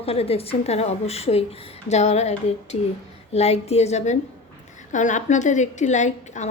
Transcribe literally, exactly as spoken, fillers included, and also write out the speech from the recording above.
সহকারে দেখছেন তারা অবশ্যই যাওয়ার আগে একটি লাইক দিয়ে যাবেন, কারণ আপনাদের একটি লাইক।